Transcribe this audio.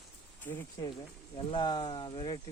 ನಿರೀಕ್ಷೆ ಇದೆ. ಎಲ್ಲ ವೆರೈಟಿ.